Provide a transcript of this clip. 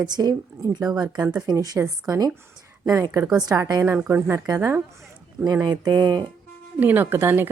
వచ్చి ఇంట్లో వర్క్ అంతా ఫినిష్ చేసుకొని నేను ఎక్కడికో స్టార్ట్ అయ్యాను అనుకుంటున్నారు కదా. నేను ఒక్కదాన్నే.